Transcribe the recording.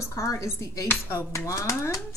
First card is the Ace of Wands.